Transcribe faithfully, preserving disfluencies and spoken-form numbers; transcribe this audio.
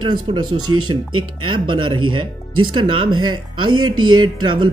Transport association एक app बना रही है जिसका नाम है I A T A travel.